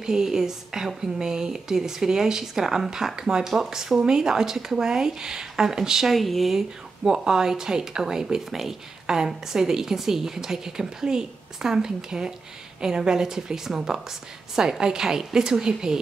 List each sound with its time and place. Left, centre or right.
0.0 s a woman's voice: centre
6.1 s speech: centre
7.1 s a woman's voice: centre